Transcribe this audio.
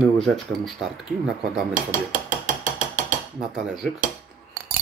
Łyżeczkę musztardki nakładamy sobie na talerzyk.